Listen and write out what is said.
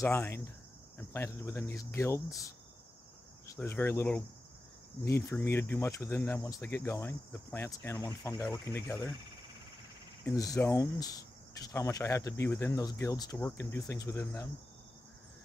Designed and planted within these guilds, so there's very little need for me to do much within them once they get going. The plants, animal, and fungi working together. In zones, just how much I have to be within those guilds to work and do things within them.